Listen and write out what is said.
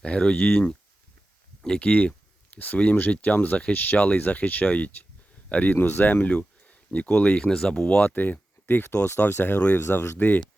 Героїнь, які своїм життям захищали і захищають рідну землю, ніколи їх не забувати. Тих, хто остався героїв, завжди.